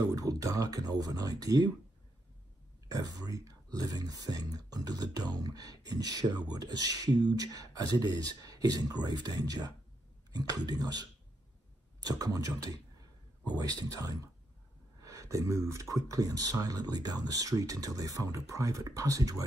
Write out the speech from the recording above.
Will darken overnight, do you? Every living thing under the dome in Sherwood, as huge as it is, is in grave danger, including us. So come on, Jonty, we're wasting time. They moved quickly and silently down the street until they found a private passageway.